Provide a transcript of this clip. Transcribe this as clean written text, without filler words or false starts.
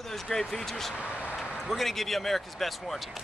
Those great features, we're going to give you America's best warranty.